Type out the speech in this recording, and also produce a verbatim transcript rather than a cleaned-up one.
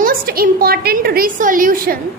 Most important resolution.